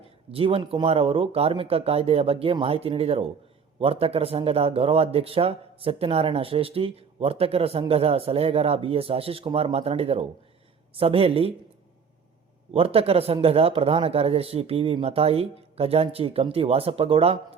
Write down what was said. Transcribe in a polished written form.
ಜೀವನ್ ಕುಮಾರ್ ಅವರು ಕಾರ್ಮಿಕ ಕಾಯ್ದೆಯ ಬಗ್ಗೆ ಮಾಹಿತಿ ನೀಡಿದರು. ವರ್ತಕರ ಸಂಘದ ಗೌರವಾಧ್ಯಕ್ಷ ಸತ್ಯನಾರಾಯಣ ಶ್ರೇಷ್ಠಿ, ವರ್ತಕರ ಸಂಘದ ಸಲಹೆಗಾರ ಬಿಎಸ್ ಆಶೀಶ್ ಕುಮಾರ್ ಮಾತನಾಡಿದರು. ಸಭೆಯಲ್ಲಿ ವರ್ತಕರ ಸಂಘದ ಪ್ರಧಾನ ಕಾರ್ಯದರ್ಶಿ ಪಿವಿ ಮತಾಯಿ, ಖಜಾಂಚಿ ಕಮ್ತಿ ವಾಸಪ್ಪಗೌಡ.